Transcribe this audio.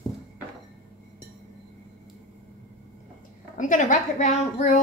I'm going to wrap it round real